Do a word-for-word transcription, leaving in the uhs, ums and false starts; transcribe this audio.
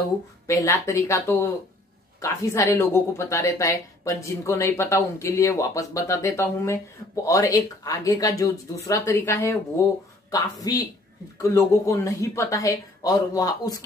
हूँ। पहला तरीका तो काफी सारे लोगों को पता रहता है, पर जिनको नहीं पता उनके लिए वापस बता देता हूं मैं। और एक आगे का जो दूसरा तरीका है वो काफी लोगों को नहीं पता है और वह उस।